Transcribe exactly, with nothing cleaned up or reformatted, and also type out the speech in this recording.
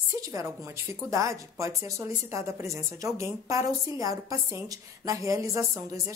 Se tiver alguma dificuldade, pode ser solicitada a presença de alguém para auxiliar o paciente na realização do exercício.